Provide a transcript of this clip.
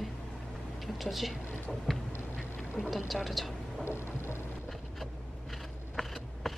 어쩌지? 일단 자르자.